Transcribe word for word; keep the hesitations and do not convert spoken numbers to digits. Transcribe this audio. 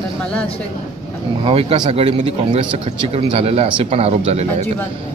तर मला असे महाविकास आघाडीमध्ये काँग्रेसचं खच्चीकरण झालेलं आहे असे पण आरोप झालेले आहेत. अजिबात नाही.